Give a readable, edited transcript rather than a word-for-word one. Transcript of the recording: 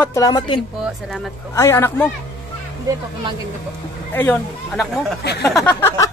Salamat din. Po, salamat po. Ay, anak mo. Hindi po, pamangkin ko po. Eh, yon, anak mo.